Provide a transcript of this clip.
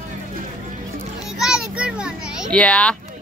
You got a good one, right? Yeah.